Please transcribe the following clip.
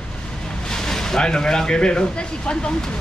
来，两个人加买咯。这是关东煮。